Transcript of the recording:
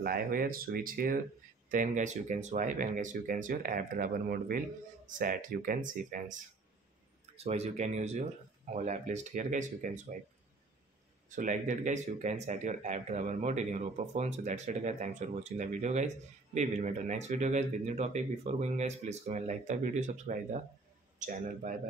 Apply here, switch here, then guys you can swipe and guys you can see your app drawer mode will set. You can see friends. So as you can use your all app list here guys, you can swipe. So like that guys, you can set your app drawer mode in your Oppo phone. So that's it guys, thanks for watching the video guys. We will meet on next video guys with new topic. Before going guys, please go and like the video, subscribe the channel. Bye bye.